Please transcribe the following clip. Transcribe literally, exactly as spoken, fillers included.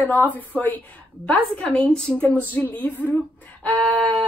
Foi basicamente, em termos de livro, uh,